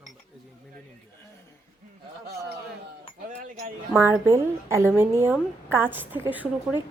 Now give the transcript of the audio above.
Marble, aluminium, কাঁচ থেকে শুরু করে।